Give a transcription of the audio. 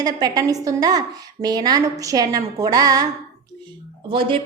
పెట్టనిస్తుందా? మీనాను క్షణం కూడా వదిలి.